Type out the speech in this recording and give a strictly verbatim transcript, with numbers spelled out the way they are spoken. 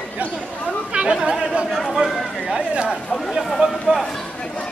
Ja, ja, ja, ja, ja, ja, ja, ja. Har du mere på ryggen før?